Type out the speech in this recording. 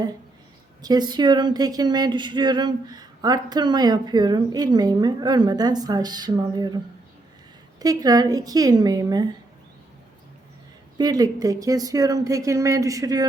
Kesiyorum, tek ilmeğe düşürüyorum. Arttırma yapıyorum. İlmeğimi örmeden sağ şişimi alıyorum. Tekrar iki ilmeğimi birlikte kesiyorum, tek ilmeğe düşürüyorum.